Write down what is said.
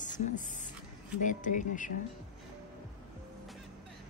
Mas better na siya.